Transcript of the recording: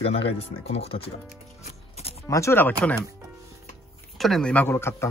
が長いですね、この子たちが。マジョーラは去年の今頃買った。